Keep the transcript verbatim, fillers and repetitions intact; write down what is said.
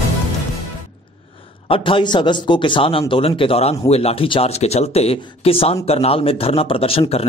अट्ठाईस अगस्त को किसान आंदोलन के दौरान हुए लाठीचार्ज के चलते किसान करनाल में धरना प्रदर्शन करने।